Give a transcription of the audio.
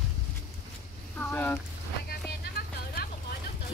Sao?